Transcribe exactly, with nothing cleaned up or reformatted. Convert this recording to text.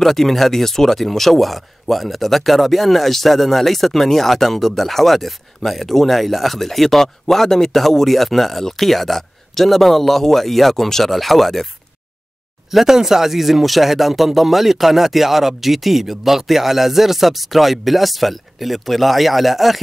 من هذه الصورة المشوهة، وأن نتذكر بأن أجسادنا ليست منيعة ضد الحوادث، ما يدعونا إلى أخذ الحيطة وعدم التهور أثناء القيادة. جنبنا الله وإياكم شر الحوادث. لا تنسى عزيزي المشاهد أن تنضم لقناة عرب جي تي بالضغط على زر subscribe بالأسفل للاطلاع على آخر.